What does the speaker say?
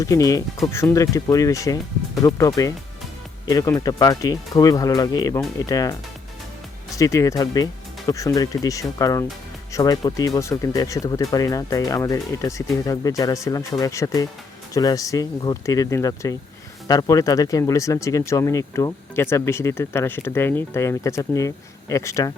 নিয়ে খুব সুন্দর একটি পরিবেশে রুফটপে এরকম একটা পার্টি খুবই ভালো লাগে এবং এটা স্মৃতি হয়ে থাকবে। খুব সুন্দর একটি দৃশ্য, কারণ সবাই প্রতি বছর কিন্তু একসাথে হতে পারি না, তাই আমাদের এটা স্মৃতি হয়ে থাকবে। যারা ছিলাম সবাই একসাথে চলে আসছি ঘুরতে ঈদের দিন রাত্রেই। তারপরে তাদেরকে আমি বলেছিলাম চিকেন চাউমিন একটু কেচাপ বেশি দিতে, তারা সেটা দেয়নি, তাই আমি কেচাপ নিয়ে এক্সট্রা।